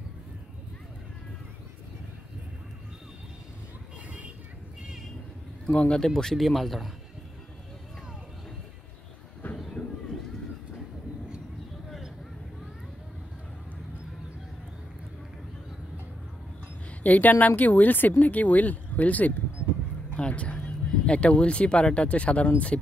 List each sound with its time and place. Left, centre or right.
5.7 s speech: centre
9.4 s train: left
17.0 s speech: left
20.2 s music: left
20.9 s speech: centre